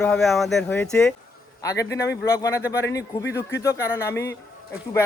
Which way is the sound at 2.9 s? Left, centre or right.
Left.